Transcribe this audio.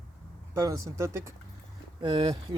Pełen syntetyk. Już.